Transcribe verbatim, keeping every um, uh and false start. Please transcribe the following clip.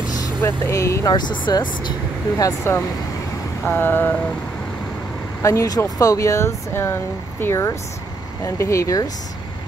With a narcissist who has some uh, unusual phobias and fears and behaviors.